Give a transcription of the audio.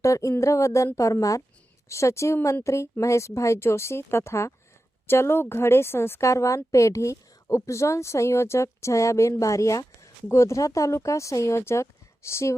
ઇન્દ્રવદન પરમાર, સચિવ મંત્રી મહેશભાઈ જોશી તથા ચલો ઘડે સંસ્કારવાન પેઢી ઉપઝોન સંયોજક જયાબેન બારિયા, ગોધરા તાલુકા સંયોજક શિવ.